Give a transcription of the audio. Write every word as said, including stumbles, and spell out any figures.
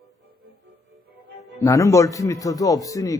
나는 멀티미터도 없으니.